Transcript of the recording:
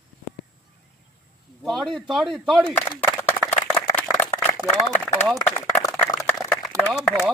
تاڑی، تاڑی، تاڑی۔ کیا بات ہے، کیا بات۔